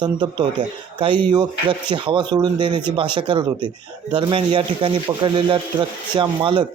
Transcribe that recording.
संतप्त होत्या. काही युवक ट्रकची हवा सोडून देण्याची भाषा करत होते. दरम्यान या ठिकाणी पकडलेल्या ट्रकच्या मालक.